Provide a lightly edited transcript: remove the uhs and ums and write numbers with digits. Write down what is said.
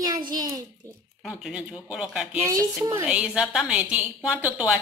Minha gente. Pronto, gente, vou colocar aqui essa cebola. Mãe? É exatamente. Enquanto eu tô aqui.